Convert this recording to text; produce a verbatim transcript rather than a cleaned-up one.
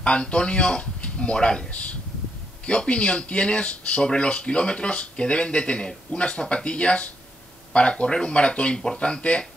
Antonio Morales. ¿Qué opinión tienes sobre los kilómetros que deben de tener unas zapatillas para correr un maratón importante?